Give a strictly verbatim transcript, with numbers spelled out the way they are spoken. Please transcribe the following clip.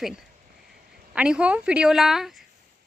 आणि हो, व्हिडिओला.